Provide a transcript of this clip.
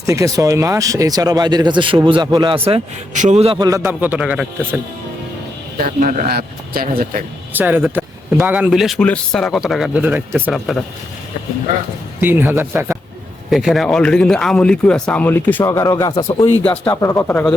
থেকে 6 মাস। এছাড়াও ভাইদের কাছে সবুজ আপেল আছে। সবুজ আপেলটার দাম কত টাকা রাখতেছেন? এটা আপনার 4000 টাকা। 4000 টাকা। বাগান বিলাস ফুলের চারা কত টাকা ধরে রাখতেছেন আপনারা? 3000 টাকা। এখানে অলরেডি কিন্তু আমলিকু আছে, আমলিকু সহকারেও গাছ আছে। ওই গাছটা আপনারা কত টাকা?